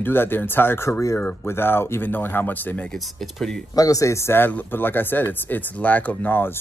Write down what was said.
Do that their entire career without even knowing how much they make. It's pretty, I'm not gonna say it's sad, but like I said, it's lack of knowledge.